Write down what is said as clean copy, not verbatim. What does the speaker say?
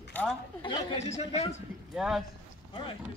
Huh? No, okay, is this out of bounds? Yes. All right.